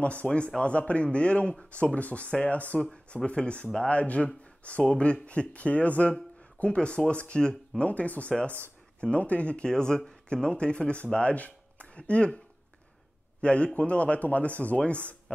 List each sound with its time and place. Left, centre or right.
0.0 s speech: left
7.8 s speech: left
13.4 s a man's voice: left